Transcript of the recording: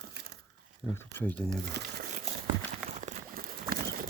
Jak tu przejść do niego?